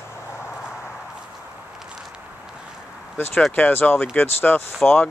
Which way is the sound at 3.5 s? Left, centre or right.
Left.